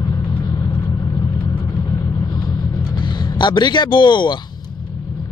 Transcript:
A briga é boa.